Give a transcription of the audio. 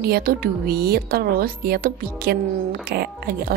Dia tuh dewy, terus dia tuh bikin kayak agak.